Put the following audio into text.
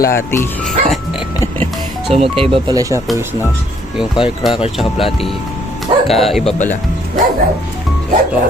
Platy. So magkaiba pala siya, kuys, no? Yung firecracker tsaka platy, kaiba pala. So ito.